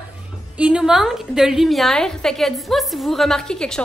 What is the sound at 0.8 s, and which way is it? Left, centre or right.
A woman's voice, centre.